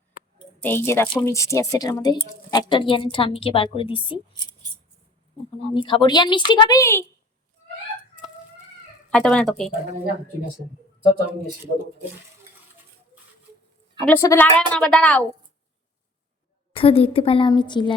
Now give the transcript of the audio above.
তো এই যে দেখো মিষ্টি আছে এটার মধ্যে, একটা রিয়ানের ঠাম্মিকে বার করে দিচ্ছি। এখন আমি খাবো। রিয়ান মিষ্টি খাবি? খাইতে হবে না তোকে। ঠিক আছে, ওগুলোর সাথে লাগাও না, আবার দাঁড়াও। তো দেখতে পেলাম আমি চিল্লা।